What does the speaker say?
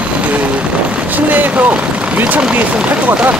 실내에서 유리창 뒤에 있으면 활동하다가.